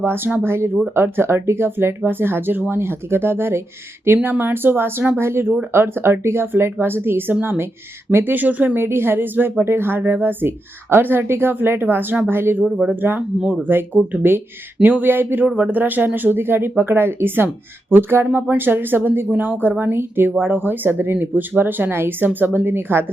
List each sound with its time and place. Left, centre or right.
0.0 s speech: right